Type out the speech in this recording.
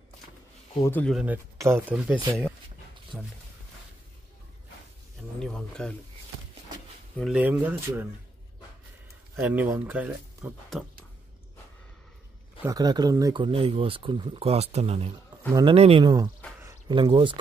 కోతులు చూడండి ఎట్లా తెంపేశాయో. చూడండి అన్ని వంకాయలు, మేము లేం కదా చూడండి, అన్ని వంకాయలే మొత్తం. అక్కడక్కడ ఉన్నాయి కొన్ని, అవి కోస్తున్నా నేను. మొన్ననే నేను ఇలా.